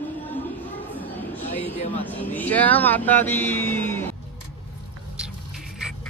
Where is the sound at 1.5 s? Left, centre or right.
Centre.